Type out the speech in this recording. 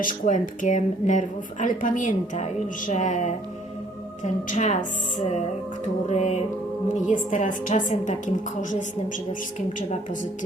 Kłębkiem nerwów, ale pamiętaj, że ten czas, który jest teraz czasem takim korzystnym, przede wszystkim trzeba pozytywnie.